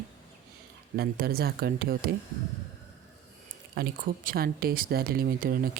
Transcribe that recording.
नंतर झाकण ठेवते आणि खूप छान टेस्ट झालेली मैत्रिणी.